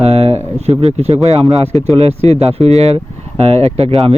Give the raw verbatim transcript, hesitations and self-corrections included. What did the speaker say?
সুপ্রিয় কৃষক ভাই, আমরা আজকে চলে এসেছি দাশুড়িয়ার একটা গ্রামে।